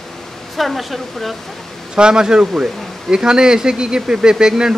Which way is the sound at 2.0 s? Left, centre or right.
Centre.